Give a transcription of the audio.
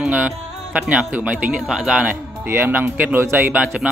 Phát nhạc từ máy tính điện thoại ra này. Thì em đang kết nối dây 3.5.